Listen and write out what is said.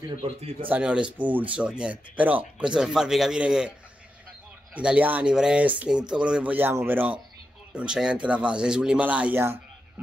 Zaniolo espulso, niente. Però questo per farvi capire che italiani, wrestling, tutto quello che vogliamo, però non c'è niente da fare. Sei sull'Himalaya?